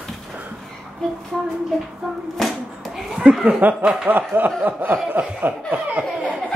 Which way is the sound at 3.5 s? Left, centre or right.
Right.